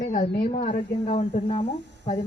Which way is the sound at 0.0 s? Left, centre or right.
Left.